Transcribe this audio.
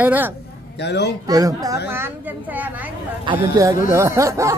Đó. Chơi luôn. Chơi luôn. Được mà anh trên xe nãy cũng được. Anh trên xe cũng được.